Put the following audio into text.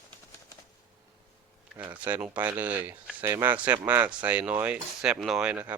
ใส่ลงไปเลย ใส่มากแซ่บมาก ใส่น้อยแซ่บน้อยนะครับ